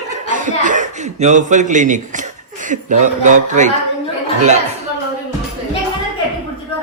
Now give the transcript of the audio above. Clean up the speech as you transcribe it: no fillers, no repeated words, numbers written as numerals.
Noufal clinic doctorate അല്ല. എന്നെ കെട്ടിപ്പിടിച്ചിട്ട്.